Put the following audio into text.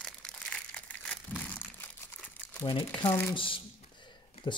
When it comes, the